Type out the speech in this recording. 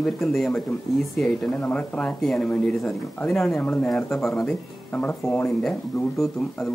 ഇവർക്ക് എന്ത് ചെയ്യാൻ പറ്റും, ഈസി ആയിട്ട് തന്നെ നമ്മളെ ട്രാക്ക് ചെയ്യാനും വേണ്ടിയിട്ട് സാധിക്കും. അതിനാണ് നമ്മൾ നേരത്തെ പറഞ്ഞത് നമ്മുടെ ഫോണിന്റെ ബ്ലൂടൂത്തും അതുപോലെ.